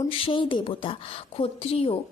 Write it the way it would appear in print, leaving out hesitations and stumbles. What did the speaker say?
সেই দেবতা ক্ষত্রিয়।